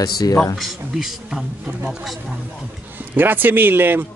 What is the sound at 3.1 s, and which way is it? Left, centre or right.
Speech, right.